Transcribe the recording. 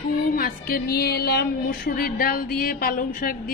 আজকে নিয়ে এলাম মুসুরির ডাল দিয়ে পালং শাক দিয়ে।